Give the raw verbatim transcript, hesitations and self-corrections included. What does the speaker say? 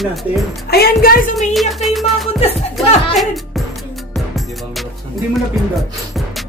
Natin. Ayan guys, umiiyak na yung mga contestant natin. Hindi ba Hindi mo napindot.